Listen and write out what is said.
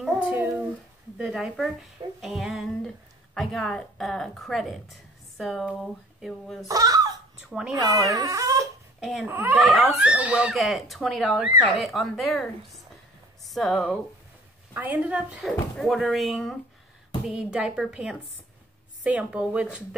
To the diaper, and I got a credit, so it was $20, and they also will get $20 credit on theirs. So I ended up ordering the diaper pants sample, which